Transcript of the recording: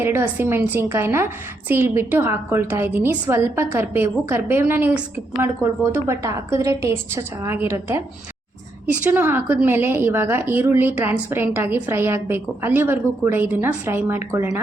ಎರಡು ಹಸಿಮೆಣಸಿನ್ಕಾಯಿನ ಸೀಳ್ಬಿಟ್ಟು ಹಾಕ್ಕೊಳ್ತಾ ಇದ್ದೀನಿ. ಸ್ವಲ್ಪ ಕರಿಬೇವನ್ನ ನೀವು ಸ್ಕಿಪ್ ಮಾಡ್ಕೊಳ್ಬೋದು, ಬಟ್ ಹಾಕಿದ್ರೆ ಟೇಸ್ಟ್ ಚೆನ್ನಾಗಿರುತ್ತೆ. ಇಷ್ಟನ್ನು ಹಾಕಿದ್ಮೇಲೆ ಇವಾಗ ಈರುಳ್ಳಿ ಟ್ರಾನ್ಸ್ಪರೆಂಟಾಗಿ ಫ್ರೈ ಆಗಬೇಕು. ಅಲ್ಲಿವರೆಗೂ ಕೂಡ ಇದನ್ನು ಫ್ರೈ ಮಾಡ್ಕೊಳ್ಳೋಣ.